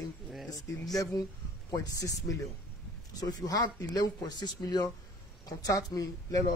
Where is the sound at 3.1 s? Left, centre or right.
Left.